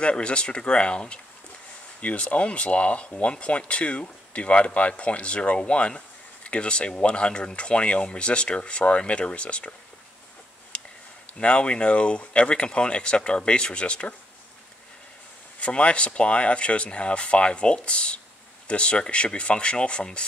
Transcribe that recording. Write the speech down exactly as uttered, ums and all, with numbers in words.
That resistor to ground, use Ohm's law, one point two divided by zero point zero one gives us a one hundred twenty ohm resistor for our emitter resistor. Now we know every component except our base resistor. For my supply, I've chosen to have five volts. This circuit should be functional from